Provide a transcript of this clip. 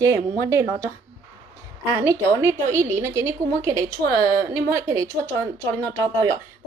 Ces mus muab dej los tso. Nej cov nej rau ib lim no ces nej kuj muab kiag daim tshuaj, nej muab kiag daim tshuaj tso li no rau tau yom.